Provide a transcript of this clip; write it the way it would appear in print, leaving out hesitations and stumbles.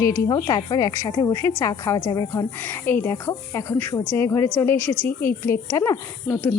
Ready হও, তারপর একসাথে বসে চা খাওয়া যাবে এখন। এই দেখো এখন সোজা ঘরে চলে এসেছি। এই প্লেটটা না নতুন।